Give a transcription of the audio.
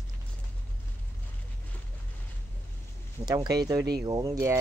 Trong khi tôi đi ruộng về.